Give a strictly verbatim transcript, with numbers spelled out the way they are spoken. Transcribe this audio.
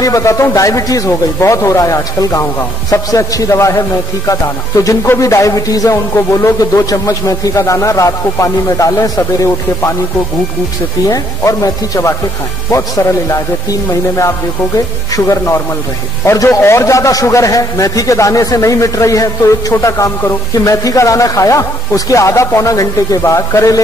बताता हूँ, डायबिटीज हो गई, बहुत हो रहा है आजकल गांव गांव। सबसे अच्छी दवा है मेथी का दाना। तो जिनको भी डायबिटीज है उनको बोलो कि दो चम्मच मेथी का दाना रात को पानी में डालें, सवेरे उठ के पानी को घूट घूट से पिएं और मेथी चबा के खाएं। बहुत सरल इलाज है, तीन महीने में आप देखोगे शुगर नॉर्मल रहे। और जो और ज्यादा शुगर है, मेथी के दाने से नहीं मिट रही है, तो एक छोटा काम करो कि मेथी का दाना खाया, उसके आधा पौना घंटे के बाद करेले।